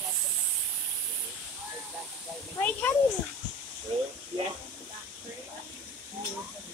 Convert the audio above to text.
Wait, how do you? Really? Yeah.